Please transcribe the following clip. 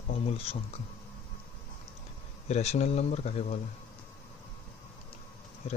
অমূলদ সংখ্যা। Rational number কাকে বলে?